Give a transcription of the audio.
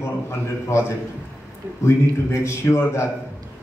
Funded project. We need to make sure that